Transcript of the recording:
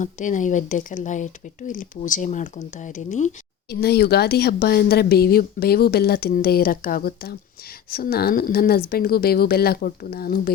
ಮತ್ತು ನೈವೇದ್ಯಕ್ಕೆಲ್ಲ ಇಟ್ಬಿಟ್ಟು ಇಲ್ಲಿ ಪೂಜೆ ಮಾಡ್ಕೊತಾ ಇದ್ದೀನಿ. ಇನ್ನು ಯುಗಾದಿ ಹಬ್ಬ ಅಂದರೆ ಬೇವು ಬೆಲ್ಲ ತಿನ್ನದೇ ಇರೋಕ್ಕಾಗುತ್ತಾ? ಸೊ ನಾನು ನನ್ನ ಹಸ್ಬೆಂಡ್ಗೂ ಬೇವು ಬೆಲ್ಲ ಕೊಟ್ಟು ನಾನು.